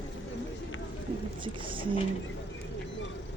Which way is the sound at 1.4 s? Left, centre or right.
Right.